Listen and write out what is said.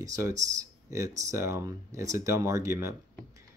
So it's a dumb argument.